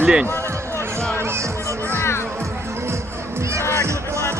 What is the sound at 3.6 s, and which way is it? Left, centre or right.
Music, left.